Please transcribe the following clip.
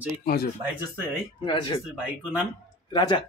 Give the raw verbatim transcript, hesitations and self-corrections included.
चाहिँ हजुर। भाइ जस्तै है। हजुर। जस्तै भाइको नाम? राजा।